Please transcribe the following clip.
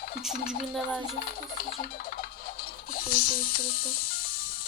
Üçüncü günde verecek. Bekle, bekle, bekle, bekle.